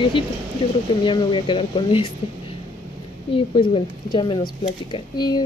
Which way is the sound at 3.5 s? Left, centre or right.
Left.